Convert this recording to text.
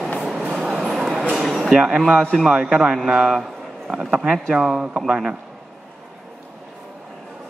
Dạ, em xin mời ca đoàn tập hát cho cộng đoàn ạ.